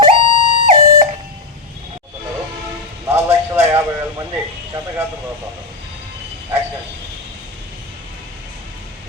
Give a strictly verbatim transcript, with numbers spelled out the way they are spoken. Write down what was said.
అవుతున్నారు. నాలుగు లక్షల యాభై వేల మంది క్షతగాత్రులు అవుతున్నారు యాక్సిడెంట్స్.